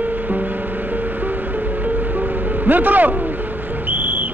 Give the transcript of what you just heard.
നിർത്തണോ?